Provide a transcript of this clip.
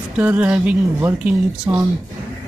After having working it's on.